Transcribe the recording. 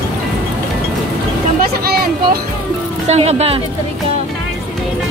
Saan ba sakayan ko? Saan ka ba?